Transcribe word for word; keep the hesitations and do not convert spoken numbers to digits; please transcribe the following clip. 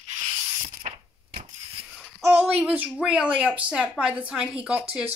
Ollie was really upset by the time he got to his